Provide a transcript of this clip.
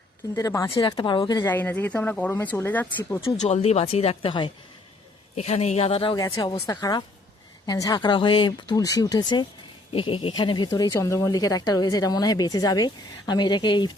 কিন্তু এটা বাঁচিয়ে রাখতে পারবো কিনা জানি না, যেহেতু আমরা গরমে চলে যাচ্ছি, প্রচুর জল দিয়ে বাঁচিয়ে রাখতে হয়। এখানে এই গাদাটাও গেছে, অবস্থা খারাপ। এখানে ঝাঁকড়া হয়ে তুলসী উঠেছে। এখানে ভেতরেই চন্দ্রমল্লিকার একটা রয়েছে, এটা মনে হয় বেঁচে যাবে। আমি এটাকে এই